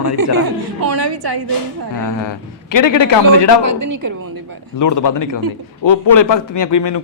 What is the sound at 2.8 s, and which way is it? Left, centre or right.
Speech, left.